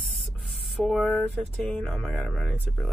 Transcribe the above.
4:15. Oh my god, I'm running super late.